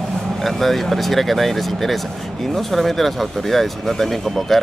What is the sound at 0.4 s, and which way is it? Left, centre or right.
Speech, centre.